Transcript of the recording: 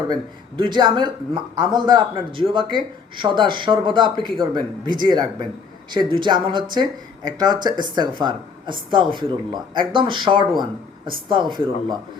করবেন। দুইটি আমল দ্বারা আপনার জিহ্বাকে সদা সর্বদা আপনি কি করবেন? ভিজিয়ে রাখবেন। সেই দুইটি আমল হচ্ছে, একটা হচ্ছে ইস্তেগফার, আস্তাগফিরুল্লাহ, একদম শর্ট ওয়ান, আস্তাগফিরুল্লাহ।